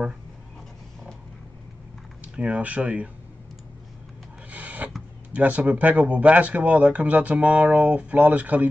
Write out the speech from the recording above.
Here, I'll show you. Got some impeccable basketball that comes out tomorrow. Flawless Collegiate.